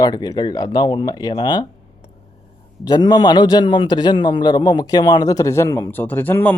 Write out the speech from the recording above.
கொண்டாடுவீர்கள். அதுதான் உண்மை. ஏன்னா ஜன்மம் அனுஜன்மம் திரிஜன்மம்ல ரொம்ப முக்கியமானது திரிஜன்மம். ஸோ திரிஜன்மம்.